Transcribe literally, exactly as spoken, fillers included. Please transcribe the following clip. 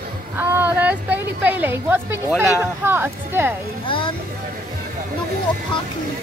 Oh, there's Bailey. Bailey, what's been your Hola. Favourite part of today? Um, the water park and the